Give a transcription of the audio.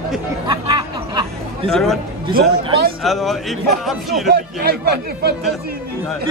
Diese Begeisterung. Also ich verabschiede mich hier. Ich meine Fantasie nicht.